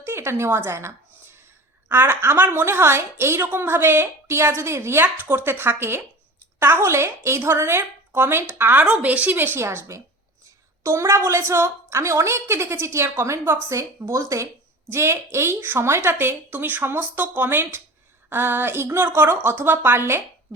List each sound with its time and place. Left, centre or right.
0.0 s a woman's voice: right